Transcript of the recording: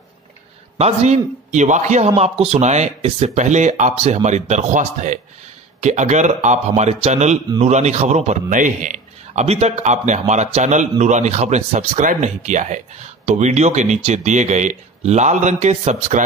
नाजरीन, ये वाकया हम आपको सुनाएं इससे पहले आपसे हमारी दरख्वास्त है कि अगर आप हमारे चैनल नूरानी खबरों पर नए हैं, अभी तक आपने हमारा चैनल नूरानी खबरें सब्सक्राइब नहीं किया है, तो वीडियो के नीचे दिए गए लाल रंग के सब्सक्राइब।